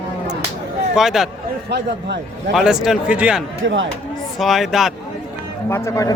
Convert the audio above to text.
কয় দাঁত? ছয় দাঁত ভাই। Holstein Friesian. জি ভাই। ছয় দাঁত। বাচ্চা কয়টা?